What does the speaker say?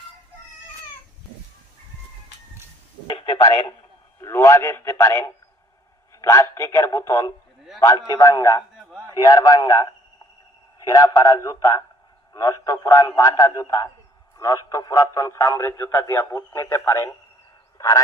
বেচতে পারেন, লোহা বেচতে পারেন, প্লাস্টিকের বোতল, বালতি ভাঙ্গা, চেয়ার ভাঙ্গা, ছেঁড়া ফাড়া জুতা, নষ্ট পুরান বাটা জুতা, নষ্ট পুরাতন চামড়ের জুতা দিয়ে বুট নিতে পারেন। তারা।